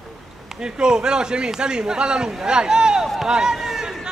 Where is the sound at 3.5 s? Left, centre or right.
Centre.